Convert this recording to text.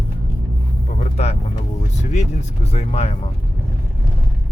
Повертаємо на вулицю Віденську, займаємо.